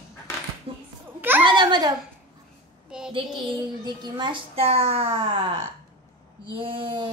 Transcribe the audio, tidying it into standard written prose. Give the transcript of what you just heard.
まだまだできました。イエーイ。